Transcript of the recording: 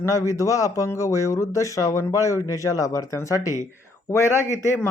विधवा, अपंग, वयोवृद्ध, श्रावणबाळ योजनेच्या लाभार्थ्यांसाठी वैराग येथे.